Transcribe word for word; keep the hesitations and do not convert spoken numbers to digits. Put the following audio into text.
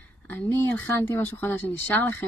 אני הלחנתי משהו חדש, אני שר לכם.